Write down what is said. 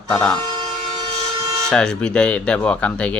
তারা শেষ বিদায় দেব এখান থেকে।